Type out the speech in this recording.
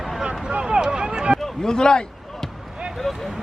Yıldıray.